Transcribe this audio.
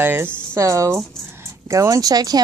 So go and check him.